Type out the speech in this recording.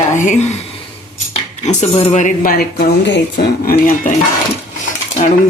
आहे. असं भरभरीत बारीक करून घ्यायचं आणि आता काढून.